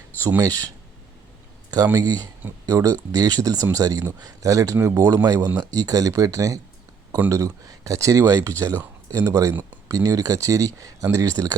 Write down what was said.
സുമേഷ് കാമുകിയോട് ദേഷ്യത്തിൽ സംസാരിക്കുന്നു. ലാലേട്ടനൊരു ബോളുമായി വന്ന് ഈ കലിപ്പേട്ടനെ കൊണ്ടൊരു കച്ചേരി വായിപ്പിച്ചാലോ എന്ന് പറയുന്നു. പിന്നെ ഒരു കച്ചേരി അന്തരീക്ഷത്തിൽ.